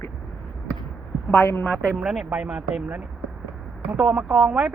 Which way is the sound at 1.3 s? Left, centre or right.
Left.